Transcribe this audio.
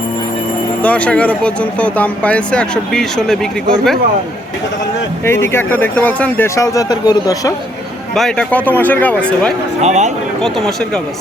10-11 পর্যন্ত দাম পাইছে, 120 হলে বিক্রি করবে। এইদিকে একটা দেখতে পাচ্ছেন দেশাল জাতের গরু দর্শক। ভাই, এটা কত মাসের গাব আছে ভাই? হ্যাঁ ভাই। কত মাসের গাব আছে?